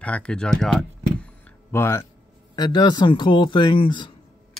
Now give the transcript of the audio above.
Package I got, but it does some cool things.